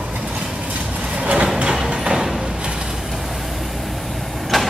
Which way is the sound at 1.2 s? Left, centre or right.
Right.